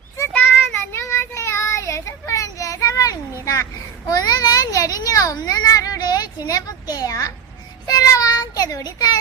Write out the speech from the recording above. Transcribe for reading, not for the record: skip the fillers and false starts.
짜잔! 안녕하세요. 예서프렌즈의 사발입니다. 오늘은 예린이가 없는 하루를 지내볼게요. 세라와 함께 놀이터에